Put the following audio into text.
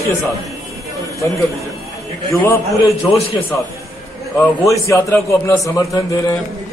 के साथ, बंद कर दीजिए, युवा पूरे जोश के साथ वो इस यात्रा को अपना समर्थन दे रहे हैं।